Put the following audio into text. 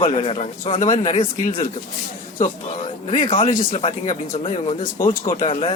விளையாடுறாங்க. ஸோ அந்த மாதிரி நிறைய ஸ்கில்ஸ் இருக்கு. ஸோ நிறைய காலேஜஸ்ல பார்த்தீங்க அப்படின்னு சொன்னா இவங்க வந்து ஸ்போர்ட்ஸ் கோட்டால.